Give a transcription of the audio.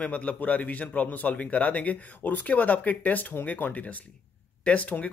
में मतलब पूरा revision problem solving करा देंगे, और उसके बाद आपके टेस्ट होंगे कॉन्टिन्यूसली, टेस्ट होंगे।